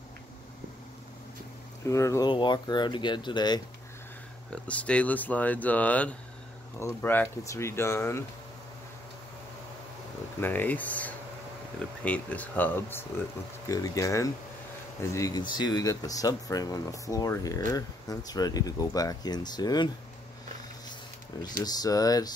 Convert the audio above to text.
Doing our little walk around again today. Got the stainless lines on, all the brackets redone. Look nice. Gonna paint this hub so it looks good again. As you can see, we got the subframe on the floor here. That's ready to go back in soon. There's this side.